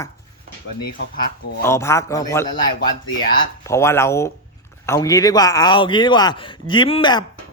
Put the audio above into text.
วันนี้เขาพักก่อน อ๋อพักก็เพราะ เล่นละหลายวันเสีย เพราะว่าเราเอางี้ดีกว่า เอางี้ดีกว่า ยิ้มแบบ